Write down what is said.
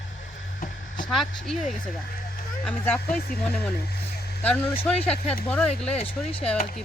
শাক ই হয়ে গেছে গা। আমি যা কইছি মনে মনে, কারণ হলো সরিষা ক্ষেত বড় হয়ে গেলে সরিষা আর কি।